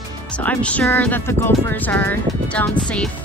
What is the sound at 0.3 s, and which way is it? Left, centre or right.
Speech, centre.